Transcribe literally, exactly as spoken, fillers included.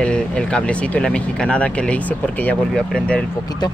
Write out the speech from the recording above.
El, el cablecito y la mexicanada que le hice, porque ya volvió a prender el foquito.